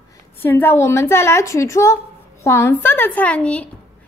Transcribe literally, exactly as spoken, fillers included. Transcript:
现在我们再来取出黄色的彩泥。